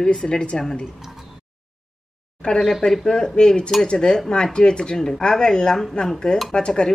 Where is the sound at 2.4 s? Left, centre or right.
Centre.